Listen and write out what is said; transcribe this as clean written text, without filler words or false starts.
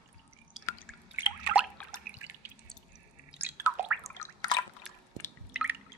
(no speech)